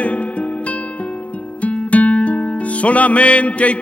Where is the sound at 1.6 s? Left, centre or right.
Left.